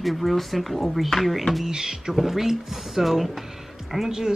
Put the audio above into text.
Be real simple over here in these streets. So I'm gonna just